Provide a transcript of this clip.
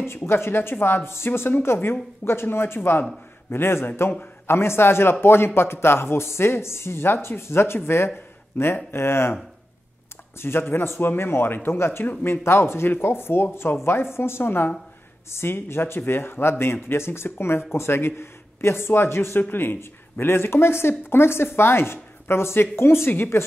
O gatilho é ativado. Se você nunca viu, o gatilho não é ativado, beleza? Então, a mensagem ela pode impactar você se já tiver, né, se já tiver na sua memória. Então, o gatilho mental, seja ele qual for, só vai funcionar se já tiver lá dentro. E é assim que você consegue persuadir o seu cliente, beleza? E como é que você faz para você conseguir